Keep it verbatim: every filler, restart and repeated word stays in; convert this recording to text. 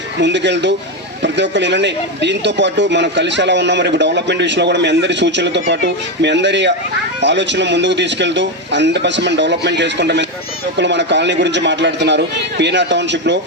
ముందుకెళ్తూ ప్రతి ఒక్కరు ఇలానే దీంతో పాటు మనం కలిసి ఎలా ఉన్నాం, రేపు డెవలప్మెంట్ విషయంలో కూడా మీ అందరి సూచనలతో పాటు మీ అందరి ఆలోచనలు ముందుకు తీసుకెళ్తూ హండ్రెడ్ పర్సెంట్ మనం డెవలప్మెంట్ చేసుకుంటాం. ప్రతి ఒక్కరు మన కాలనీ గురించి మాట్లాడుతున్నారు. పీఎన్ఆర్ టౌన్షిప్లో.